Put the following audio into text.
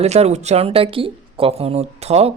তাহলে তার উচ্চারণটা কি? কখনো থ,